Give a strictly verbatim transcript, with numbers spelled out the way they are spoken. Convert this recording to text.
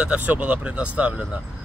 Это все было предоставлено.